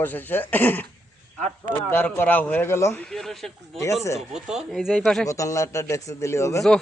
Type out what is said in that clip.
অবশেষে উদ্ধার করা হয়ে গেল, ঠিক আছে। এই যে এই পাশে বোতলটা ডেস্কে দিলে হবে।